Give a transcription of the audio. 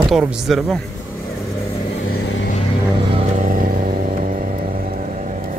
الموتور بالزربه.